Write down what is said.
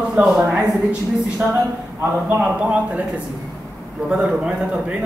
لا والله أنا عايز ال HBase يشتغل على 4430، يبقى بدل 443.